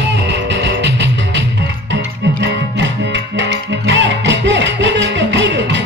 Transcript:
(no speech)